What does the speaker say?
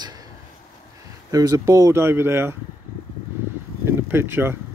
There is a board over there in the picture.